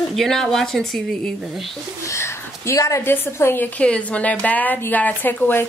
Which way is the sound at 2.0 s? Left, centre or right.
Left.